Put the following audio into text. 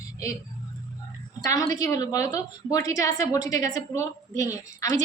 এই তার মধ্যে কী হলো বলো তো, বটিটা আছে, বটিটা গেছে পুরো ভেঙে। আমি যে।